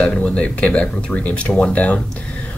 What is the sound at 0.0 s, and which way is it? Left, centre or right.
Speech, centre.